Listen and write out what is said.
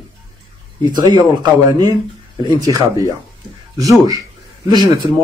يتغيروا القوانين الانتخابية. زوج، لجنة.